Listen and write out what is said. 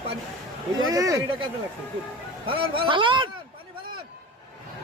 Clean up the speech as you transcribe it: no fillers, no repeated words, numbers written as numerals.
পানি ওই পানিটা কাজে লাগছে। ফালান, ফালান। ফালান! পানি ফালান।